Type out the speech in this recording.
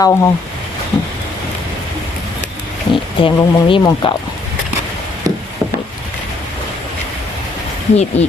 าเฮา นี่แทงลงมองนี้มองเก่า หีดอีก